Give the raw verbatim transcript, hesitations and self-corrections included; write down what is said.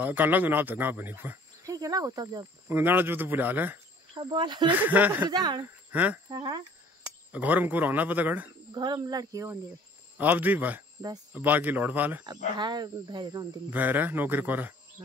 कल लग आप तक कहाँ बनी ठीक है लागो तब जब नाड़ा जूतो बुला ले। अब बोला जान। हैं? हां। घर में को रहना पता गड़। घर में लड़की होंदी। आप दी भाई बस बाकी लौट पाल। भाई भाई रोंदी। भैर नौकरी कर।